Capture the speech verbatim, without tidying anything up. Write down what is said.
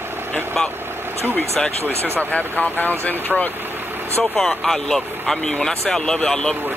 In about two weeks actually, since I've had the compounds in the truck. So far, I love it. I mean, when I say I love it, I love it with a